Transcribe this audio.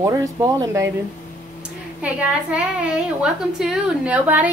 Water is boiling, baby. Hey guys, hey, welcome to Nobody.